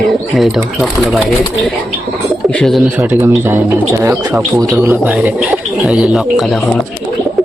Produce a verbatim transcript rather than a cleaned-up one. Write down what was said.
এই দেখো সবগুলো বাইরে, কিসের জন্য সঠিক আমি জানি না। যাই হোক, সব কবুতরগুলো বাইরে। এই যে লক্কা দেখো।